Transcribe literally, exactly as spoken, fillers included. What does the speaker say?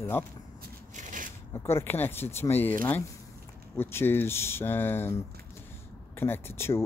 It up. I've got it connected to my A-line, which is um, connected to.